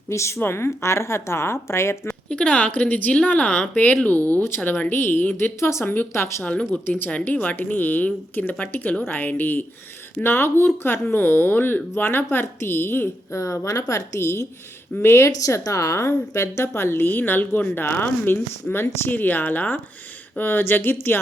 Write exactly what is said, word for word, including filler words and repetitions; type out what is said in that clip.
విశ్వం, అర్హత, ప్రయత్నం. ఇక్కడ క్రింది జిల్లాల పేర్లు చదవండి. ద్విత్వ సంయుక్తాక్షరాలను గుర్తించండి. వాటిని కింద పట్టికలో రాయండి. నాగూర్ కర్నూల్, వనపర్తి వనపర్తి, మేడ్చత, పెద్దపల్లి, నల్గొండ, మిన్ మంచిర్యాల, జగిత్యాల.